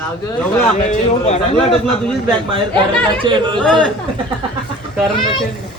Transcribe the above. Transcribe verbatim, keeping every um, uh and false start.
सगळा टकला तुझीच बॅग बाहेर. करंदाचे. करंदाचे.